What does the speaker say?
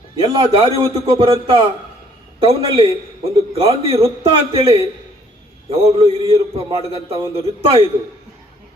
ಎಲ್ಲ ದಾರಿ ಉದ್ದಕ್ಕೂ ಬರೋಂಥ ಟೌನಲ್ಲಿ ಒಂದು ಗಾಂಧಿ ವೃತ್ತ ಅಂತೇಳಿ ಯಾವಾಗಲೂ ಹಿರಿಯರು ಮಾಡಿದಂಥ ಒಂದು ವೃತ್ತ ಇದು.